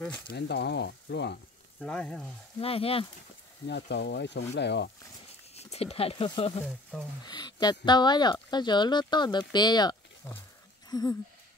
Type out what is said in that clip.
Lên tàu hả? Luôn. Lại hả? Lại hả? Nhà tàu ấy sống lại hả? Chết đã đâu. Chặt tàu ấy rồi, tao chỗ luôn tàu được bé rồi.